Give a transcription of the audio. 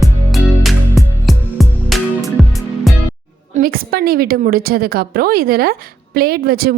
mix பண்ணி விட்டு முடித்ததுக்கப்புறம் இதில் பிளேட் வச்சு